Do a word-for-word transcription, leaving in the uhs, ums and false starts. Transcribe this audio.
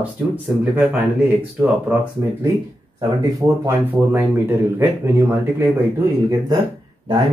Substitute, simplify, finally x two approximately seventy-four point four nine meter you will get. When you multiply by two, you will get the diameter.